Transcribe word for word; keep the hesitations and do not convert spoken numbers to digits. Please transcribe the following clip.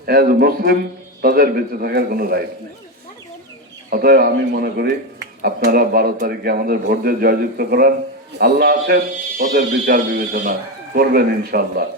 As মুসলিম তাদের বেঁচে থাকার কোনো রাইট নেই। অতএব আমি মনে করি আপনারা বারো তারিখে আমাদের ভোট দিয়ে জয়যুক্ত করান। আল্লাহ আছেন, ওদের বিচার বিবেচনা করবেন ইনশাল্লাহ।